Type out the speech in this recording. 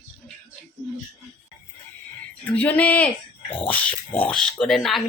দুজনে ফস ফস করে নাক।